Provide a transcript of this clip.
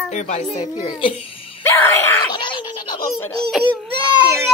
Everybody say period. Period.